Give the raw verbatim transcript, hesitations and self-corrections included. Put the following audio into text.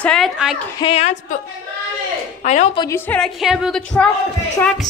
Said I can't, but I know, but you said I can't build a track track.